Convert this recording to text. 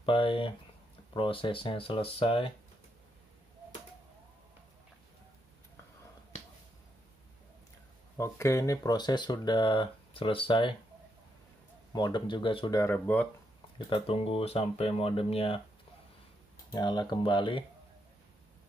Sampai prosesnya selesai. Oke, ini proses sudah selesai. Modem juga sudah reboot. Kita tunggu sampai modemnya nyala kembali.